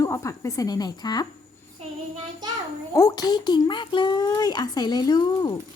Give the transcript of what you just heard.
ลูกเอาผักไปใส่ในไหนครับ ใส่ในแก้วเลย โอเคเก่งมากเลยอ่ะใส่เลยลูก